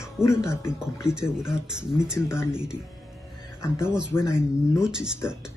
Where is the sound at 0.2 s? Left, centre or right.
Centre.